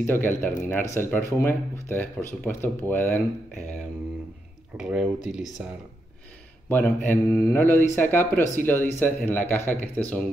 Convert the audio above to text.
Que al terminarse el perfume, ustedes por supuesto pueden reutilizar. Bueno, no lo dice acá, pero sí lo dice en la caja que este es un